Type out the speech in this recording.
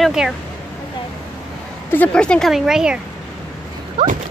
Don't care. Okay. There's a person coming right here. Oh.